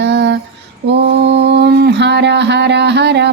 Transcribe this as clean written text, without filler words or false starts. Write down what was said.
Om Hara Hara Hara.